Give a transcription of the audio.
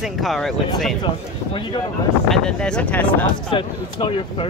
Car, it would seem. When you got arrested, And then there's a Tesla. Said it's not your phone.